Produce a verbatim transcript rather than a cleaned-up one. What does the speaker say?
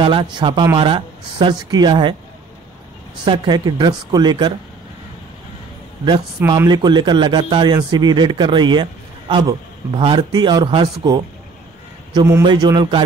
डाला, छापा मारा, सर्च किया है। शक है कि ड्रग्स को लेकर, ड्रग्स मामले को लेकर लगातार N C B red कर रही है। अब भारती और हर्ष को, जो मुंबई जोनल कार्य।